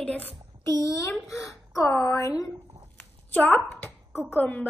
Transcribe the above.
It is steamed corn, chopped cucumber.